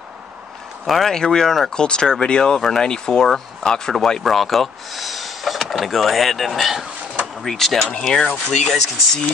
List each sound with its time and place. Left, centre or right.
0.8 s speech: centre